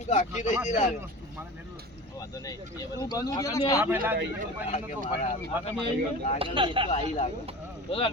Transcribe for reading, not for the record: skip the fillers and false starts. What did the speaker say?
આખી રહી ગઈ લાગે. વાંધો નહીં. આગળ એક તો આવી લાગે.